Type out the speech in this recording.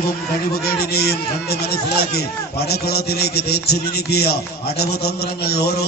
കഴിവുകേടിനെയും കണ്ടു മനസ്സിലാക്കി പടക്കളത്തിലേക്ക് തേച്ചു മിനുക്കിയ അടവ് തന്ത്രങ്ങൾ ഓരോ.